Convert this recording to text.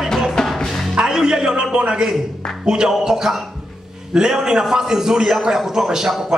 Are you here? You are not born again. Hujaokoka. Leo ni nafasi nzuri yako ya kutoa maisha yako kwa